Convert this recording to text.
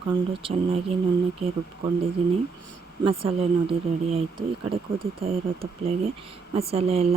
ಕೊಂಡು ಚೆನ್ನಾಗಿ ನುಣ್ಣಗೆ ರುಬ್ಕೊಂಡಿದ್ದೀನಿ. ಮಸಾಲೆ ನೋಡಿ ರೆಡಿ ಆಯಿತು. ಈ ಕಡೆ ಕುದೀತಾ ಇರೋ ತಪ್ಪಲೆಗೆ ಮಸಾಲೆ ಎಲ್ಲ.